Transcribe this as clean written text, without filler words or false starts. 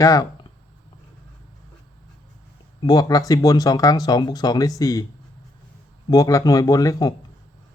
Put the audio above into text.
9 บวกหลักสิบบน2ครั้ง2บวก2ได้4บวกหลักหน่วยบนเลข6